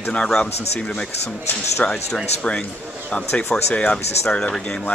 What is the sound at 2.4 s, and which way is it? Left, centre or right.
Speech, left.